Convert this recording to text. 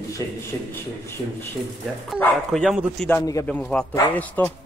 Scendi, scendi, scendi, scendi, scendi. Raccogliamo tutti i danni che abbiamo fatto. Questo.